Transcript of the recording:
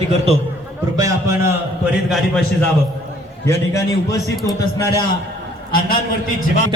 करतो, कृपया आपण त्वरित गाडीपाशी जावं. या ठिकाणी उपस्थित होत असणाऱ्या अण्णांवरती जीवा.